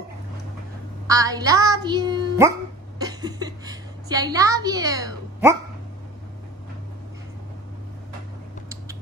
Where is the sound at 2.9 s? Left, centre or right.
Centre.